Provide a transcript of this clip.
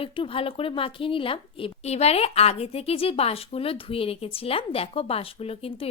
একটু ভালো করে মাখিয়ে নিলাম। এবারে আগে থেকে যে বাঁশগুলো ধুয়ে রেখেছিলাম, দেখো বাঁশগুলো কিন্তু।